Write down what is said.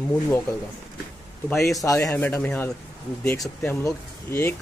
Moon walker का। तो भाई ये सारे हेलमेट हम यहाँ देख सकते हैं हम लोग। एक।